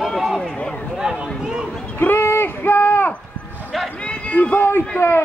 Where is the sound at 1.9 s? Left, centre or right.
Left.